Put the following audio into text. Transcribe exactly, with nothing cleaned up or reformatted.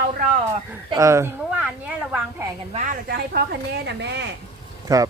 เรารอ แต่จริงๆเมื่อวานเนี้ยเราวางแผนกันว่าเราจะให้พ่อคเนศนะแม่ ครับ